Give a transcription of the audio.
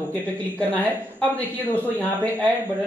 Okay पे click करना है। अब देखिए दोस्तों यहाँ पे ऐड बटन।